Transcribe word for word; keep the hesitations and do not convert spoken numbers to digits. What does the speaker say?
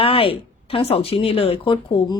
ได้ทั้งสองชิ้นนี้เลยโคตรคุ้ม